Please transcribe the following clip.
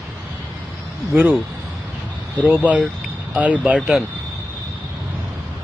Guru Robert L Barton.